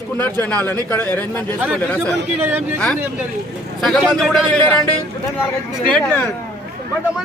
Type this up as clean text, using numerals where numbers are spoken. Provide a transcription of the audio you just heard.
కున్నారు జనాలని ఇక్కడ అరేంజ్మెంట్ చేసుకోలేరా సార్? సగం మంది కూడా లేరండి. స్టేట్.